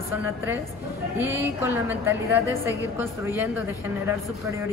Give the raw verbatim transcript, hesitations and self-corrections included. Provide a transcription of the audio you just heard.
Zona tres y con la mentalidad de seguir construyendo, de generar superioridad.